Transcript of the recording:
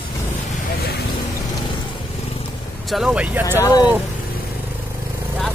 चलो भैया चलो।